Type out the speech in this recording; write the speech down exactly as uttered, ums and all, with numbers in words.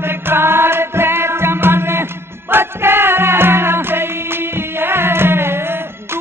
चमत्कार ते चमन बच के रहना चाहिए।